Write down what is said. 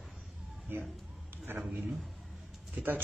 Ya, cara begini. Kita